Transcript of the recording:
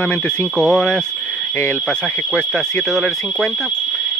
5 horas. El pasaje cuesta $7.50.